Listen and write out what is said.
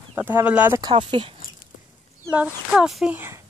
About to have a lot of coffee. A lot of coffee.